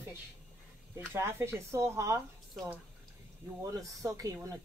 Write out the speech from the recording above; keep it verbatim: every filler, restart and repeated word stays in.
Fish. The dry fish is so hard, so you want to soak it, you want to.